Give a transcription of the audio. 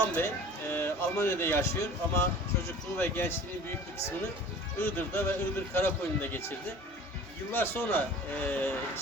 Bey Almanya'da yaşıyor ama çocukluğu ve gençliğinin büyük bir kısmını Iğdır'da ve Iğdır Karakoyun'da geçirdi. Yıllar sonra